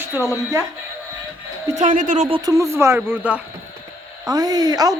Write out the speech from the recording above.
Karıştıralım gel. Bir tane de robotumuz var burada. Ay al.